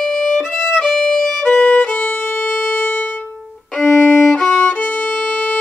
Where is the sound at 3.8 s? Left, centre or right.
Centre.